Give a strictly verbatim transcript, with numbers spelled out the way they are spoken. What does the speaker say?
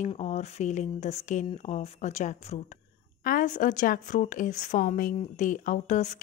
Or feeling the skin of a jackfruit. As a jackfruit is forming the outer skin,